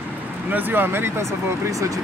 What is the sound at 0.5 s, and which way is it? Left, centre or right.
Speech, right.